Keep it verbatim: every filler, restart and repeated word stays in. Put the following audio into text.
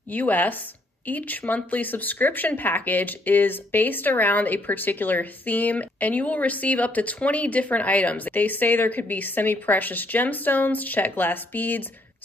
U S. Each monthly subscription package is based around a particular theme, and you will receive up to twenty different items. They say there could be semi-precious gemstones, Czech glass beads,